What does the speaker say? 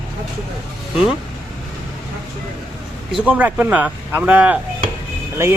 কিছু কম রাখবেন না? আমরা।